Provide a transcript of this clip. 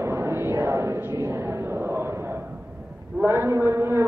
Maria, Regina di Gloria. L'anima mia.